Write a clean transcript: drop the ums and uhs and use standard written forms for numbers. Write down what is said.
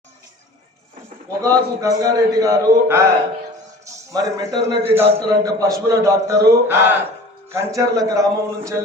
పొగాకు గంగారెడ్డి గారు మరి మెటర్నిటీ డాక్టర్ అంటే పశువుల డాక్టరు, కంచర్ల గ్రామం నుంచి.